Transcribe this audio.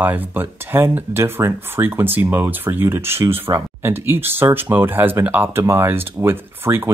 But 10 different frequency modes for you to choose from. And each search mode has been optimized with frequency.